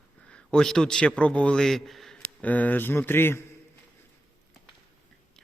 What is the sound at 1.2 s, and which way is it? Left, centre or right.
Speech, left.